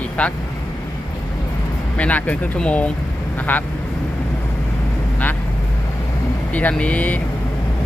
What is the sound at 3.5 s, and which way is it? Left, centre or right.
Speech, left.